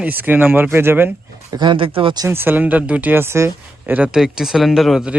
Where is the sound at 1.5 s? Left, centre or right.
Right.